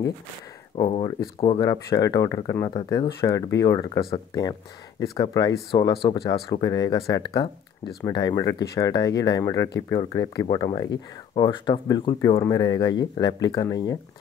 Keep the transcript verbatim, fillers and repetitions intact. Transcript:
और इसको अगर आप शर्ट ऑर्डर करना चाहते हैं तो शर्ट भी ऑर्डर कर सकते हैं। इसका प्राइस सोलह सौ पचास रुपये रहेगा सेट का, जिसमें ढाई मीटर की शर्ट आएगी, ढाई मीटर की प्योर क्रेप की बॉटम आएगी और स्टफ़ बिल्कुल प्योर में रहेगा, ये रेप्लिका नहीं है।